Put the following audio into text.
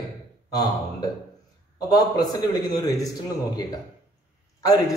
ആ ഉണ്ട്. അപ്പൊ ആ പ്രസന്റ് വിളിക്കുന്ന ഒരു രജിസ്റ്ററിൽ നോക്കിയിട്ടാ. ആ.